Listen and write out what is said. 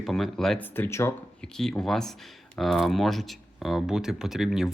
LED стрічок, які у вас можуть бути потрібні.